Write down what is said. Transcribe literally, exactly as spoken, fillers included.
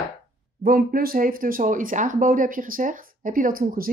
WoonPlus heeft dus al iets aangeboden, heb je gezegd. Heb je dat toen gezien?